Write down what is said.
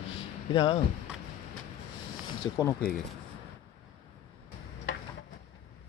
그냥 이제 꺼놓고 얘기해.